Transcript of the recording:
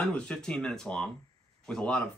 One was 15 minutes long with a lot of